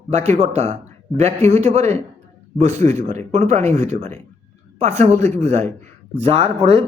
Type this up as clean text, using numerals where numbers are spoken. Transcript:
বাক্যের কর্তা ব্যক্তি হইতে পারে, বস্তু হইতে পারে, কোনো প্রাণী হইতে পারে। পার্সন বলতে কি বোঝায়? যার পরে।